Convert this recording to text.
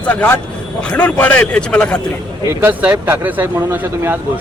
घाट हाणून पडेल याची मला खात्री आहे. एकच साहेब, ठाकरे साहेब म्हणून अशा तुम्ही आज घोषणा.